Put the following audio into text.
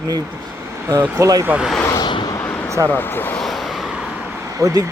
আপনি খোলাই পাবেন সারা রাত্রে। ওই দিক।